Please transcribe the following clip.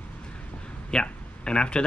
Yeah, and after